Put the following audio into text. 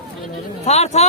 Thar, Thar.